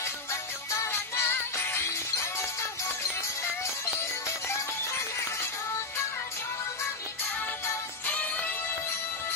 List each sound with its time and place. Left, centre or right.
0.0 s music: left
8.1 s music: centre